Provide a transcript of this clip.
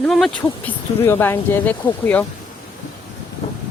Ama çok pis duruyor bence ve kokuyor.